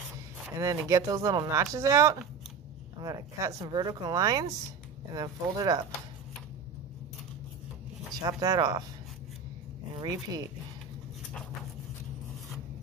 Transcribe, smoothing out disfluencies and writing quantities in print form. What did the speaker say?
And then to get those little notches out, I'm going to cut some vertical lines and then fold it up. And chop that off and repeat.